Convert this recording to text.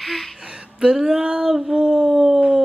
Bravo!